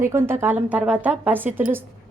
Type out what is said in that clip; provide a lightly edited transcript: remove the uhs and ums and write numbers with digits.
మరికొంతకాలం తర్వాత పరిస్థితులు.